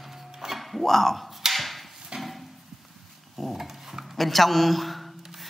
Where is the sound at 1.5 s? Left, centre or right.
Centre.